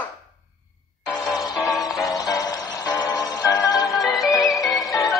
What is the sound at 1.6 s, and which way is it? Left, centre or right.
Music, left.